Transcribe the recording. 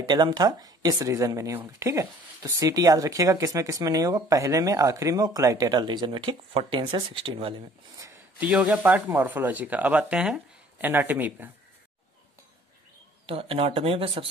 Clitellum था, इस reason में नहीं होंगे, ठीक है। तो सीटी याद रखिएगा किसमें किसमें नहीं होगा, पहले में, आखिरी में और क्लाइटेरल रीजन में, ठीक, 14 से 16 वाले में। तो ये हो गया पार्ट मॉर्फोलॉजी का। अब आते हैं एनाटॉमी पे। तो एनाटॉमी पे सबसे